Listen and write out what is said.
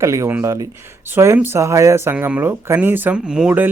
కలిగి ఉండాలి. స్వయం సహాయ సంఘంలో కనీసం 3.